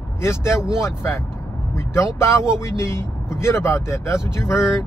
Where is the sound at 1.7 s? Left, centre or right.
Left.